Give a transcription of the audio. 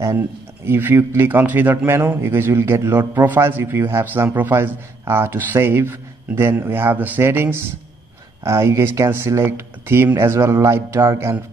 And if you click on three dot menu, you guys will get load profiles. If you have some profiles to save, then we have the settings. You guys can select theme as well, light, dark, and